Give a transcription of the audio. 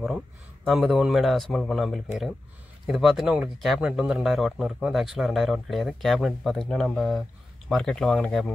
போகிறோம். நாம் இது ஒன் மேடாக அசம்பிள் பண்ண ஆம்பிளிஃபையர். இது பார்த்திங்கன்னா உங்களுக்கு கேபினெட் வந்து 2000 வாட்னு இருக்கும். அது ஆக்சுவலாக 2000 வாட் கிடையாது. கேபினெட் பார்த்திங்கன்னா நம்ம மார்க்கெட்டில் வாங்கின கேபினெட்.